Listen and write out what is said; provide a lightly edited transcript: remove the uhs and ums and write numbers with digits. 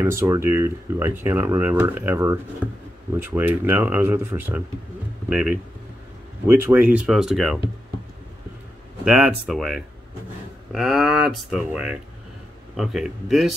Dinosaur dude who I cannot remember ever which way. No, I was right the first time. Maybe. Which way he's supposed to go. That's the way. That's the way. Okay, this.